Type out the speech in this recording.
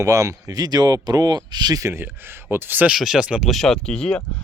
Вам відео про шифінги. От все, що зараз на площадці є.